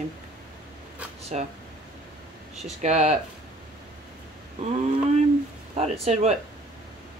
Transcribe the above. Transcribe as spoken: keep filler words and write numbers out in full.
So she's got, I thought it said what.